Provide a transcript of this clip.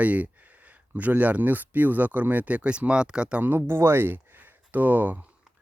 Бджоляр не вспів закормити, якась матка там, ну буває, то.